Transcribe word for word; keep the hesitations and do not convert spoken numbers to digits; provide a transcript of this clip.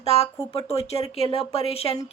खूप टोचर केलं, परेशान.